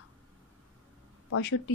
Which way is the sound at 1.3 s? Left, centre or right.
Left.